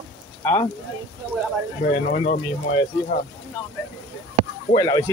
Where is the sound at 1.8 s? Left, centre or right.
Left.